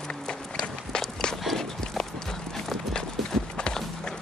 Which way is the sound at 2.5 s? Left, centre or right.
Centre.